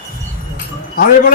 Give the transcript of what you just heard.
அதே போல.